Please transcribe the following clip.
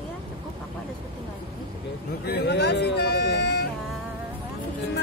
Ya, cukup, aku ada syuting lagi. Oke. Terima kasih. Banyak ya.